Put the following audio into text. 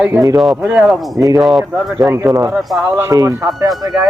নীরব নীরব যন্ত্রণা সেই।